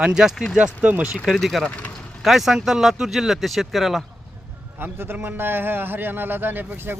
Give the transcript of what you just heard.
आणि जास्तीत जास्त म्हशी खरेदी करा. काय सांगताल लातूर जिल्ह्यात ते शेतकऱ्याला? आमचं तर म्हणणं आहे, हरियाणाला जाण्यापेक्षा.